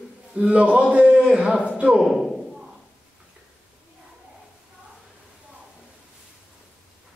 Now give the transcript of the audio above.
لغات هفتم.